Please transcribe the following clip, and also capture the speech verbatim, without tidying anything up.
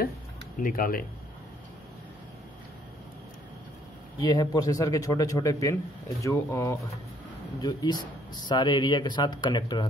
निकालें। ये है प्रोसेसर के छोटे छोटे पिन जो जो इस सारे एरिया के साथ कनेक्ट रहते।